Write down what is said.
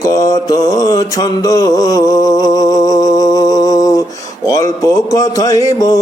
কত ছন্দ, অল্প কথায়।